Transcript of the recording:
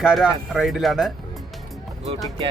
കര റൈഡിലാണ്.